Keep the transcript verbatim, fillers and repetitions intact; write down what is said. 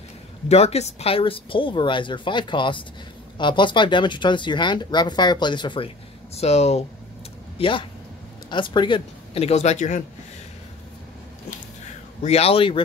Darkest Pyrus Pulverizer, five cost, uh, plus five damage, return this to your hand. Rapid fire, play this for free. So, yeah, that's pretty good. And it goes back to your hand. Reality Rip.